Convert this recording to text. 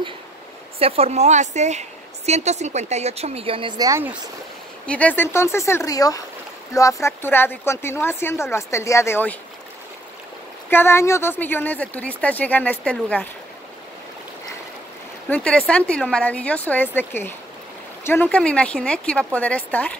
Se formó hace 158 millones de años y desde entonces el río lo ha fracturado y continúa haciéndolo hasta el día de hoy. Cada año 2 millones de turistas llegan a este lugar. Lo interesante y lo maravilloso es de que yo nunca me imaginé que iba a poder estar.